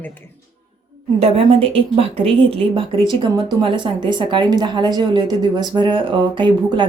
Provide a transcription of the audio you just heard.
डब्यामध्ये एक भाकरी घेतली. भाकरीची गंमत तुम्हाला सांगते. सकाळी मी 10ला जेवले होते, दिवसभर काही भूक.